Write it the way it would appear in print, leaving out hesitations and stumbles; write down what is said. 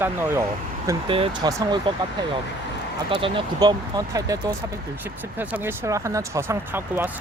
다녀요. 근데 저상 올 것 같아요. 아까 전에 9번 탈 때도 467편성이 싫어하는 저상 타고 왔어요.